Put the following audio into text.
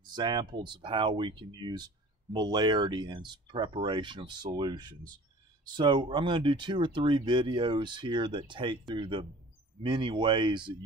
Examples of how we can use molarity in preparation of solutions. So I'm going to do 2 or 3 videos here that take through the many ways that